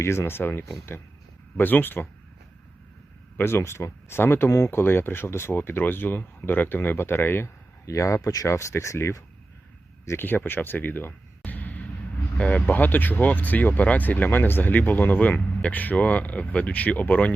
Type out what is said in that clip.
За населені пункти. Безумство? Безумство. Саме тому, коли я прийшов до свого підрозділу, до реактивної батареї, я почав з тих слів, з яких я почав це відео. Багато чого в цій операції для мене взагалі було новим. Якщо, ведучи оборонні